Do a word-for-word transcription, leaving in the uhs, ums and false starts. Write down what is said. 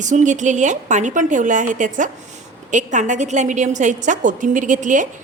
किसून घेतलेली आहे, पाणी पण ठेवलं आहे त्याचं. एक कांदा घेतला आहे मीडियम साईजचा, कोथिंबीर घेतली आहे.